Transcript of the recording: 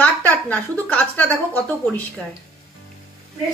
কাট টাট না, শুধু কাজটা দেখো কত পরিষ্কার।